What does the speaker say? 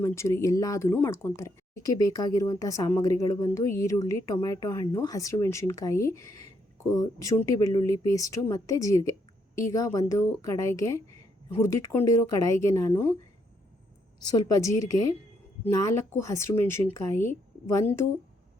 ಮಂಚೂರಿ ಎಲ್ಲದನ್ನು ಮಾಡ್ಕೊತಾರೆ. ಇದಕ್ಕೆ ಬೇಕಾಗಿರುವಂಥ ಸಾಮಗ್ರಿಗಳು ಬಂದು ಈರುಳ್ಳಿ, ಟೊಮ್ಯಾಟೊ ಹಣ್ಣು, ಹಸಿರು ಮೆಣಸಿನ್ಕಾಯಿ, ಶುಂಠಿ ಬೆಳ್ಳುಳ್ಳಿ ಪೇಸ್ಟು ಮತ್ತು ಜೀರಿಗೆ. ಈಗ ಒಂದು ಕಡಾಯಿಗೆ, ಹುರಿದಿಟ್ಕೊಂಡಿರೋ ಕಡಾಯಿಗೆ ನಾನು ಸ್ವಲ್ಪ ಜೀರಿಗೆ, 4 ಹಸಿರು ಮೆಣಸಿನ್ಕಾಯಿ, 1.